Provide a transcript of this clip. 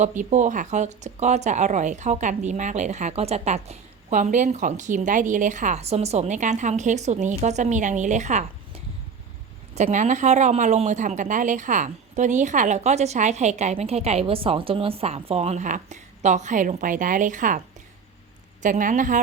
ตัวปีโป้ค่ะเขาก็จะอร่อยเข้ากันดีมากเลยนะคะ ก็จะตัดความเลี่ยนของครีมได้ดีเลยค่ะ ส่วนผสมในการทำเค้กสูตรนี้ก็จะมีดังนี้เลยค่ะ จากนั้นนะคะเรามาลงมือทำกันได้เลยค่ะ ตัวนี้ค่ะเราก็จะใช้ไข่ไก่เป็นไข่ไก่เบอร์2จำนวน 3 ฟองนะคะตอกไข่ลงไปได้เลยค่ะ จากนั้นนะคะ